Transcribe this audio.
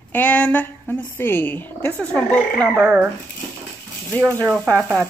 And let me see. This is from book number 00553.